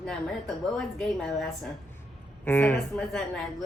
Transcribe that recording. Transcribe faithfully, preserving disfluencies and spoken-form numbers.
ના, મને તો બહુ જ ગમ્યા વાસણ. હમ. સરસ મજાના.